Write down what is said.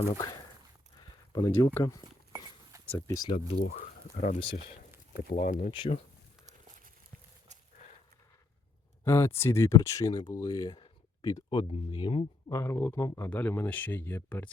Ранок понеділка. Це після 2 градусів тепла ночі. А ці дві перчини були під одним агроволокном, а далі в мене ще є перці.